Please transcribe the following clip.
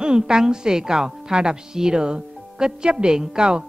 向东驶到他纳斯罗，阁接连到。